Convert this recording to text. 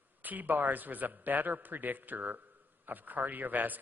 TBARS was a better predictor of cardiovascular